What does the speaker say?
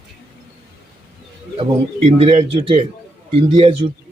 এবং ইন্ডিয়া জোট।